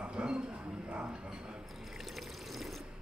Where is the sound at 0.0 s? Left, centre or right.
Right.